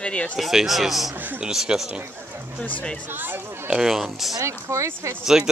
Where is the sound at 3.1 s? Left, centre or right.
Right.